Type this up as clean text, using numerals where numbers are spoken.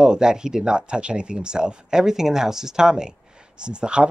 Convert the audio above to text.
That he did not touch anything himself, everything in the house is Tamei. Since the